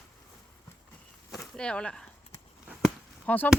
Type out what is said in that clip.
แล้วละ ของสาว